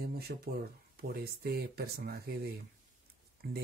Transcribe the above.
Mucho por este personaje de